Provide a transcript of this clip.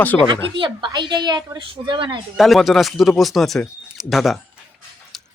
500 পাবে না। লাঠি দিয়ে বাইরে একেবারে সোজা বানায় দেবো। তাহলে তোমার জন্য আজকে দুটো প্রশ্ন আছে দাদা।